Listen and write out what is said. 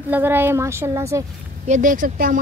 लग रहा है माशाल्लाह से। ये देख सकते हैं।